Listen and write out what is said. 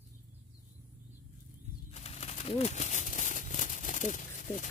Uy. Stick, stick.